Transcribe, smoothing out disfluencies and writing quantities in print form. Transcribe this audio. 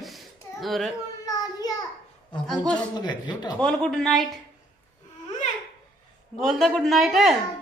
और अंकुश बोल good night, बोल दे गुड नाइट।